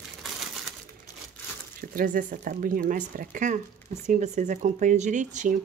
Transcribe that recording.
Deixa eu trazer essa tabuinha mais pra cá, assim vocês acompanham direitinho.